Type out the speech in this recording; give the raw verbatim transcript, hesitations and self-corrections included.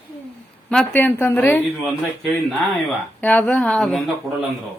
ಮತ್ತೆ ಅಂತಂದ್ರಿ? ಇದು ಒಂದ ಕೇಳಿನ ಇವ. ಯಾವ್ದು? ಹಾ, ಅದು. ಒಂದ ಕೊಡಲ್ಲ ಅಂದ್ರ ಅವ್ರು.